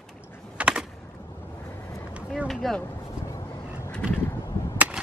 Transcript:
Here we go.